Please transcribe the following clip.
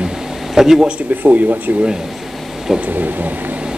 Had you watched it before you actually were in it, Doctor Who as well?